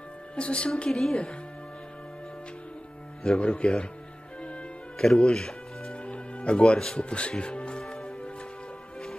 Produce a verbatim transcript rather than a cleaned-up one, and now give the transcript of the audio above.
Mas você não queria. Mas agora eu quero. Quero hoje. Agora, se for possível.